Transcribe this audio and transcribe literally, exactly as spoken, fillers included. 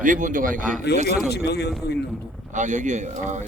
외부 온도가 아니고 열선 아, 여기 여기 지금 여기 여기 있는 온도. 아, 여기 아.